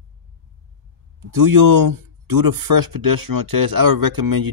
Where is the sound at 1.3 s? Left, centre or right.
Right.